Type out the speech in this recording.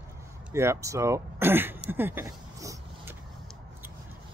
Yep, so.